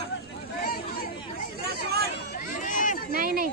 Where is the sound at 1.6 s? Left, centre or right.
Right.